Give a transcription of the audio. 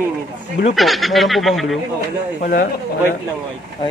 Blue po. Meron po bang blue? Oh, wala eh. Wala. White lang, white. Ay.